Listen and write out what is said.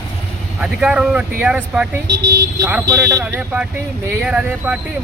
అధికారంలో TRS party, corporator అదే party, mayor అదే పార్టీ.